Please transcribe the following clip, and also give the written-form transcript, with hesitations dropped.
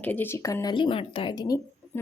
KG ಚಿಕನ್ನಲ್ಲಿ ಮಾಡ್ತಾಯಿದ್ದೀನಿ.